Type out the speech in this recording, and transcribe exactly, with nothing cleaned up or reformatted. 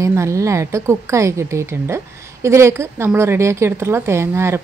നല്ലതായിട്ട് കുക്കായി കിട്ടിയിട്ടുണ്ട്. ഇതിലേക്ക് നമ്മൾ റെഡിയാക്കി എടുത്തുള്ള തേങ്ങ അരപ്പ്.